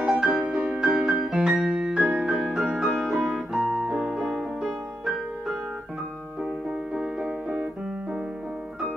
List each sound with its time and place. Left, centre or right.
0.0 s music: centre
0.4 s piano: centre
6.9 s music: centre